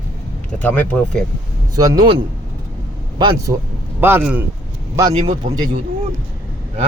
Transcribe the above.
จะทำให้ perfect ส่วนนู่น บ้านสวนบ้านวิมุตผมจะอยู่นู่นนะ